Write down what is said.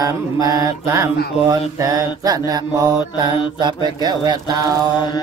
Sammāsambuddhassa. Namo tassa bhagavato